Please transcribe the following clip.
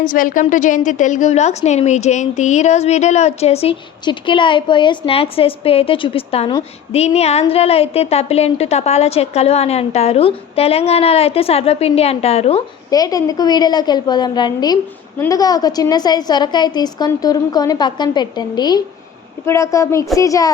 Welcome to Jayanthi Telugu vlogs. నేను మీ జయంతి. ఈరోజు వీడియోలో వచ్చేసి చిటికీలో అయిపోయే స్నాక్స్ రెసిపీ అయితే చూపిస్తాను. దీన్ని ఆంధ్రాలో అయితే తపిలెంటు తపాలా చెక్కలు అని అంటారు, తెలంగాణలో అయితే సర్వపిండి అంటారు. లేట్ ఎందుకు, వీడియోలోకి వెళ్ళిపోదాం రండి. ముందుగా ఒక చిన్న సైజు సొరకాయ తీసుకొని తురుముకొని పక్కన పెట్టండి. ఇప్పుడు ఒక మిక్సీ జార్.